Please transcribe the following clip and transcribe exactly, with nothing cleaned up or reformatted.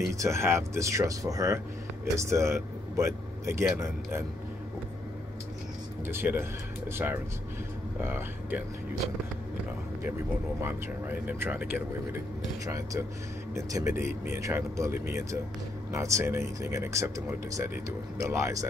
To have this trust for her is to, but again, and, and just hear the, the sirens, uh, again, using, you know, again, remote no monitoring, right? And them trying to get away with it, and them trying to intimidate me and trying to bully me into not saying anything and accepting what it is that they do, the lies that.